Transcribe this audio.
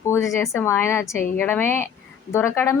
పూజ చేస్తే మా ఆయన చేయడమే దొరకడమే.